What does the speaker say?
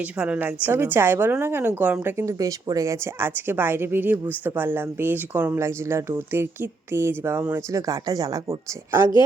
ভালো লাগছে। তবে যাই বলো না কেন, গরমটা কিন্তু বেশ পড়ে গেছে। আজকে বাইরে বেরিয়ে বুঝতে পারলাম বেশ গরম লাগছিল, আর রোদের কি তেজ বাবা, মনে হচ্ছিল গাটা জ্বালা করছে। আগে।